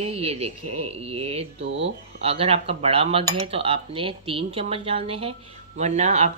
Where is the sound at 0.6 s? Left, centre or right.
Right.